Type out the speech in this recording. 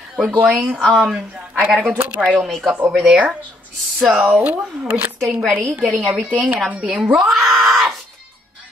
We're going, I gotta go do a bridal makeup over there. So, we're just getting ready, getting everything, and I'm being rushed!